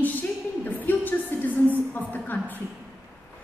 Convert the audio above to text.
Shaping the future citizens of the country.